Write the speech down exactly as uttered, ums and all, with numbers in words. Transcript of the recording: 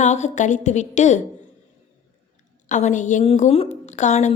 கழித்துவிட்டு அவனை எங்கும் காண.